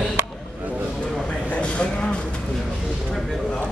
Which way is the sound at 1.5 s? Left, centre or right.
Left.